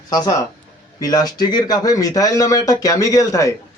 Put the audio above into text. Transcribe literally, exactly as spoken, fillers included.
চাচা, প্লাস্টিকের কাপে মিথাইল নামে একটা কেমিক্যাল থাকে।